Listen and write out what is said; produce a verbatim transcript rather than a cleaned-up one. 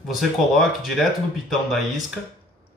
Você coloque direto no pitão da isca.